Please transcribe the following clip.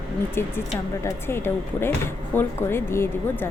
নিচের যে চামড়াটা আছে এটা উপরে ফোল্ড করে দিয়ে দিব।